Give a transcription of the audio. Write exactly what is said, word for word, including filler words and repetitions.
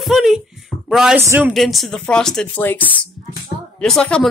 Funny. Bro, I zoomed into the Frosted Flakes. Just like I'm a